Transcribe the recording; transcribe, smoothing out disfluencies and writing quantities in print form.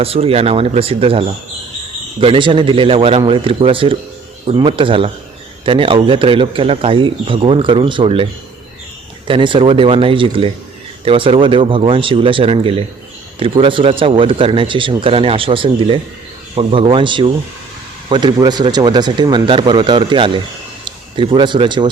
असुर या नावाने प्रसिद्ध झाला. गणेशाने दिलेल्या वरामुळे त्रिपुरासूर उन्मत्त झाला. त्याने अवघ्या त्रैलोक्याला काही भगवन करून सोडले. त्याने सर्व देवांनाही जिंकले. तेव्हा सर्व देव भगवान शिवला शरण गेले. त्रिपुरासुराचा वध करण्याचे शंकराने आश्वासन दिले. मग भगवान शिव व त्रिपुरासुराच्या वधासाठी मंदार पर्वतावरती आले. त्रिपुरासुराचे व